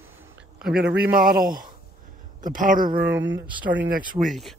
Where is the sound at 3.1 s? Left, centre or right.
Right.